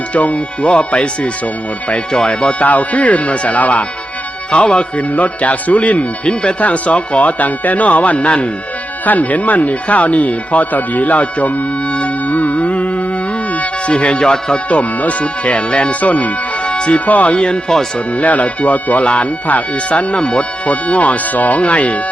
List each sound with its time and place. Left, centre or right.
0.1 s speech: left
2.6 s speech: left
13.5 s music: left
13.9 s speech: left
14.7 s speech: left
17.1 s speech: left
17.3 s speech: left
18.2 s speech: left